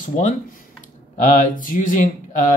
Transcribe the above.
One. It's using